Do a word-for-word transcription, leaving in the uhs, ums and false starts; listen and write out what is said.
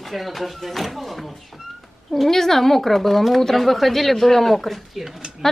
Случайно дождя не было ночью? Не знаю, мокро было. Мы утром выходили, было мокро. А.